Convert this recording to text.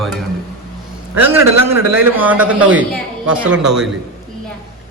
കണ്ട് അങ്ങനെ ഉണ്ടല്ലോ, അങ്ങനെ ഉണ്ടല്ലോ. അതില് വേണ്ടാത്തുണ്ടാവേ, വസ്ത്രം ഉണ്ടാവും അതില്. ഇല്ല.